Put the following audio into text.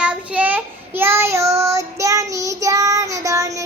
આવશે અયોધ્યાની જાન. ધન.